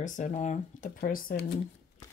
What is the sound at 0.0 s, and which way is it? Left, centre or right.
A woman's voice, left.